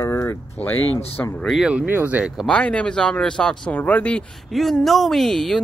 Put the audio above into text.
Playing some real music. My name is Amir Ishaq Sohrawardi. You know me. You